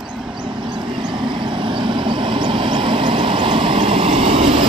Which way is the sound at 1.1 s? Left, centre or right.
Right.